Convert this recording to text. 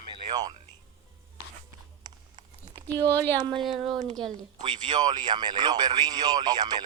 Meleonni. Dioli Ameleroni geldi. Quivioli Ameleoni. Bluberrini.